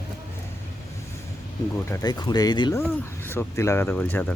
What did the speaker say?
গোটাটাই খুঁড়েই দিল, শক্তি লাগাতে বলছে এত।